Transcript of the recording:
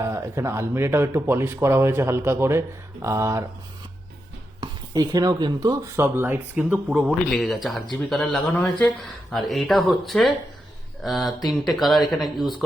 এখানে আলমিরাটাও একটু পলিশ করা হয়েছে হালকা করে। আর এখানেও কিন্তু সব লাইটস কিন্তু পুরোপুরি লেগে গেছে, RGB colour লাগানো হয়েছে। আর এইটা হচ্ছে তিনটে কালার এখানে ইউজ।